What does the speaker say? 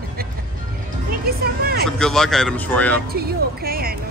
Thank you so much. Some good luck items for you. To you, okay? I know.